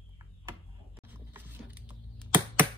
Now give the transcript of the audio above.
(no speech)